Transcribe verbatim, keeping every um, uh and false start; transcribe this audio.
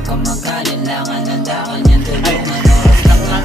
Ka mag-alinlangan, handa ka niyang tulungan. Oras na.